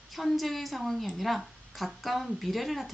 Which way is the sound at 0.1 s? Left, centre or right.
Centre.